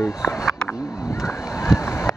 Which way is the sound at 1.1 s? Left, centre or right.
Left.